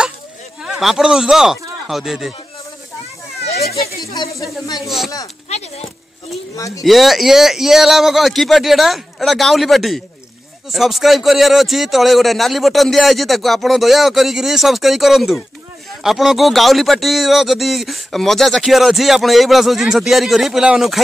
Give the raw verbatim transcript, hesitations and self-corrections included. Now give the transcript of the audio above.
ପାମ୍ପଡ଼ ଦଉଛୁ ତ? ହଉ, ଦେ ଦେ। ଇଏ ଇଏ ଇଏ ହେଲା ଆମ କଣ କି ପାର୍ଟି ଏଟା? ଏଟା ଗାଉଁଲି ପାର୍ଟି। ସବସ୍କ୍ରାଇବ କରିବାର ଅଛି, ତଳେ ଗୋଟେ ନାଲି ବଟନ ଦିଆହେଇଛି, ତାକୁ ଆପଣ ଦୟା କରିକିରି ସବସ୍କ୍ରାଇବ କରନ୍ତୁ। ଆପଣଙ୍କୁ ଗାଉଁଲି ପାର୍ଟିର ଯଦି ମଜା ଚାଖିବାର ଅଛି, ଆପଣ ଏଇଭଳିଆ ସବୁ ଜିନିଷ ତିଆରି କରି ପିଲାମାନଙ୍କୁ ଖାଇ।